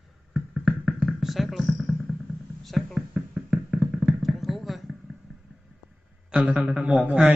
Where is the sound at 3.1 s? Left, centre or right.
Centre.